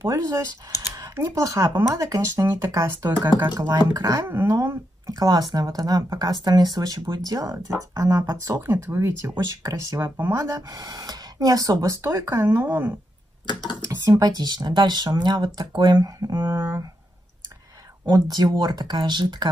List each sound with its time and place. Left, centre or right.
0.0 s speech: right
3.2 s speech: right
4.3 s speech: right
5.3 s speech: right
8.5 s speech: right
9.6 s speech: right
10.1 s speech: right
10.5 s speech: right
12.0 s speech: right
14.1 s speech: right
16.4 s speech: right
18.0 s speech: right